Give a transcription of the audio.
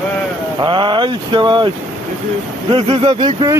Ay, shabash. This is a big fish.